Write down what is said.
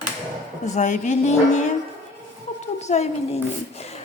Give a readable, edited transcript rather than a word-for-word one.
Зайві лінії. Отут зайві лінії.